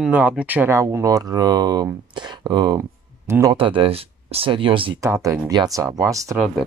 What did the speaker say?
Aducerea unor note de seriozitate în viața voastră, de